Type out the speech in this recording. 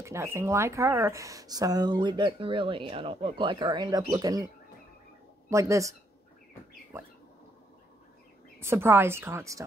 Nothing like her. So it doesn't really, I don't look like her. I end up looking like this, like, surprised constantly.